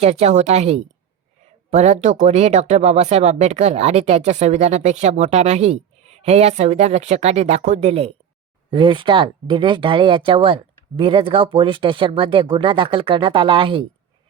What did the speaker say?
चर्चा होत आहे. परंतु कोणीही डॉक्टर बाबासाहेब आंबेडकर आणि त्यांच्या संविधानापेक्षा मोठा नाही, हे या संविधान रक्षकांनी दाखवून दिले. रीलस्टार दिनेश ढाळे याच्यावर मिरजगाव पोलीस स्टेशनमध्ये गुन्हा दाखल करण्यात आला आहे.